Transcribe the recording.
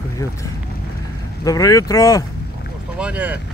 Jutro. Dobro jutro. Poštovanje.